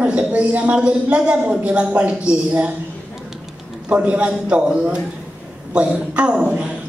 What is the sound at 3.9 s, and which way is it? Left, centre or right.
A man's voice, centre.